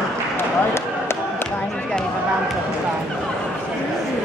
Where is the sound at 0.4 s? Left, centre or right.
Left.